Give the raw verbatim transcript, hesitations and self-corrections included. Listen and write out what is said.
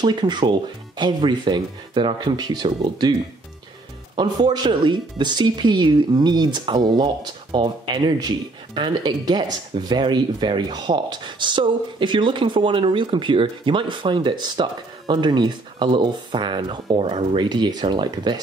Control everything that our computer will do. Unfortunately, the C P U needs a lot of energy and it gets very, very hot. So if you're looking for one in a real computer, you might find it stuck underneath a little fan or a radiator like this.